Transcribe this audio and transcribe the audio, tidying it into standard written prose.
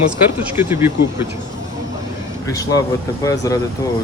З карточки тобі купить. Прийшла в АТБ заради того,